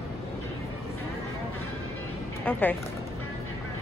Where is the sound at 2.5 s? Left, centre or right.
Centre.